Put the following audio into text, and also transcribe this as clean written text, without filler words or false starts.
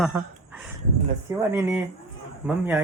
એટલે શિવાનીની મમ્મી.